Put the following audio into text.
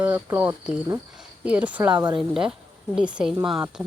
ക്ലോത്തിൽ നിന്ന് ഈ ഒരു ഫ്ലവറിന്റെ ഡിസൈൻ മാത്രം.